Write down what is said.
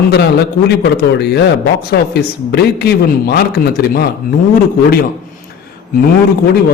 ஆந்திராவில் கூலி படத்தோடைய box office break even mark என்ன தெரியுமா? 100 கோடியாம். 100 கோடி.